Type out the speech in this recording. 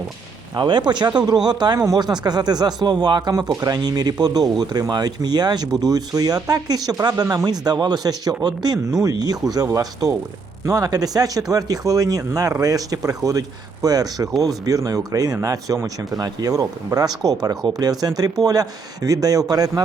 Але початок другого тайму, можна сказати, за словаками, по крайній мірі подовгу тримають м'яч, будують свої атаки, щоправда, на мить здавалося, що 1-0 їх уже влаштовує. Ну а на 54-й хвилині нарешті приходить перший гол збірної України на цьому чемпіонаті Європи. Бражко перехоплює в центрі поля, віддає вперед на